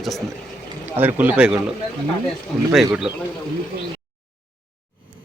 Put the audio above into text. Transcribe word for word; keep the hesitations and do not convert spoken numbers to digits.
వస్తుంది. అలాగే కుళ్ళిపోయి గుడ్లు, కుళ్ళిపోయి గుడ్లు.